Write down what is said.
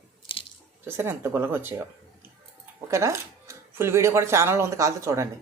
చూసారా ఎంత గుల్లగా వచ్చాయో. ఓకేనా? ఫుల్ వీడియో కూడా ఛానల్లో ఉంది, కావాలంటే చూడండి.